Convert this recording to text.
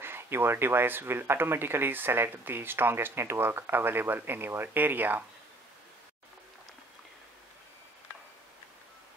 Your device will automatically select the strongest network available in your area.